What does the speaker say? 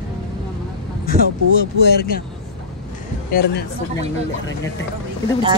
പോവാ പോവാ, ഇറങ്ങാ ഇറങ്ങാ. ഞങ്ങൾ ഇറങ്ങട്ടെ. ഇത്.